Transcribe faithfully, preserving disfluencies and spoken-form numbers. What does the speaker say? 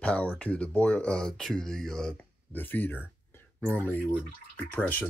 Power to the boil, uh, to the, uh, the feeder. Normally you would be pressing.